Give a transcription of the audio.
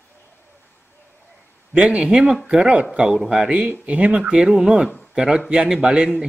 දැන් එහෙම කරොත් කවුරු හරි එහෙම කෙරුණොත්, කරොත් කියන්නේ බලෙන්.